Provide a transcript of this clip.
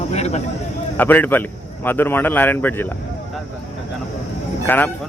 అప్పిరెడ్డిపల్లి, మద్దూరు మండలం, నారాయణపేట జిల్లా.